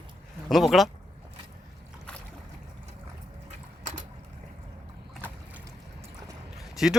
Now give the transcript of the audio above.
ഒന്ന് പൊക്കടാ. ചീറ്റു.